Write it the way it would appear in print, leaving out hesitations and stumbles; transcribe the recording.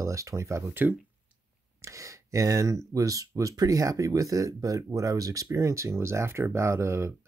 LS2502, and was pretty happy with it. But what I was experiencing was after about a